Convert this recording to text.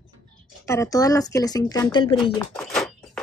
Para todas las que les encanta el brillo.